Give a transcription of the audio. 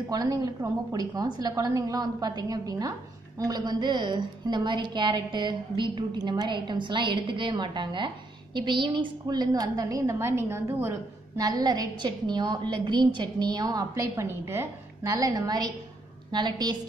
குழந்தைங்களுக்கு ரொம்ப பிடிக்கும். சில குழந்தைங்களாம் வந்து பார்த்திங்க அப்படின்னா உங்களுக்கு வந்து இந்த மாதிரி கேரட்டு, பீட்ரூட் இந்த மாதிரி ஐட்டம்ஸ்லாம் எடுத்துக்கவே மாட்டாங்க. இப்போ ஈவினிங் ஸ்கூல்லேருந்து வந்தோடனே இந்த மாதிரி நீங்கள் வந்து ஒரு நல்ல ரெட் சட்னியோ இல்லை க்ரீன் சட்னியோ அப்ளை பண்ணிவிட்டு நல்லா இந்த மாதிரி நல்லா டேஸ்ட்.